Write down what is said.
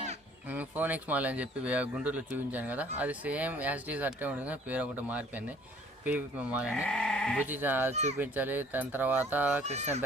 Phoenix mall అని చెప్పి గుంటూరులో చూపించాను కదా, అది same as it is అట్టే ఉంటుంది, పేరు ఒకటి మారిపోయింది, పీపీపీ మాల్ అని. బుజ్జి చూపించాలి. దాని తర్వాత కృష్ణ.